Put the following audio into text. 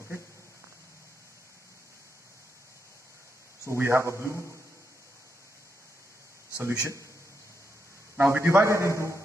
Okay. So we have a blue solution. Now we divide it into